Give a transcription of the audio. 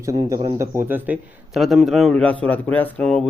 तुमच्यापर्यंत पोहोचत असते. चला तर मित्रांनो, व्हिडिओला सुरुवात करूया. स्क्रीनवर.